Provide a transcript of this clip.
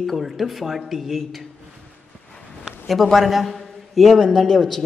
Equal to 48. இப்போ பாருங்கள், ஏ வந்தாண்டியே வச்சுக்கிறோம்.